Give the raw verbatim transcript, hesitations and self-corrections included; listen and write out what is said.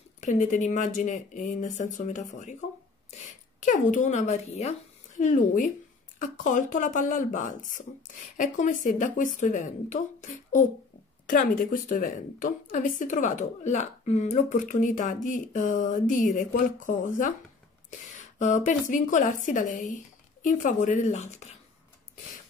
Prendete l'immagine in senso metaforico, che ha avuto un'avaria, lui ha colto la palla al balzo. È come se da questo evento o tramite questo evento avesse trovato la, mh, l'opportunità di uh, dire qualcosa uh, per svincolarsi da lei in favore dell'altra.